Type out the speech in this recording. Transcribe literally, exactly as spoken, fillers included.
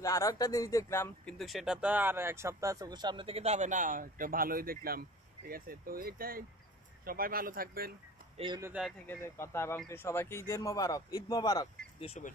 আরো একটা জিনিস দেখলাম, কিন্তু সেটা তো আর এক সপ্তাহ চোখের সামনে থেকে যাবে না, একটা ভালোই দেখলাম, ঠিক আছে। তো এটাই, সবাই ভালো থাকবেন, এই হলো যায় থেকে কথা। এবং সবাইকে ঈদের মোবারক, ঈদ মোবারক, শুভেচ্ছা।